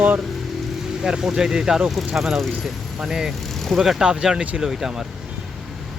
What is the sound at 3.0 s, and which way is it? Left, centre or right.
Speech, centre.